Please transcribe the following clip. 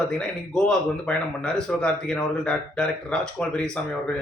பார்த்தீங்கன்னா இன்னைக்கு கோவாவுக்கு வந்து பயணம் பண்ணார். சிவகார்த்திகேயன் அவர்கள், டேரக்டர் ராஜ்குமார் பெரியசாமி அவர்கள்.